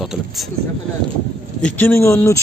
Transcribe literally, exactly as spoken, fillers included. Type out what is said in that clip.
Sotilibdi. ikki ming o'n uch.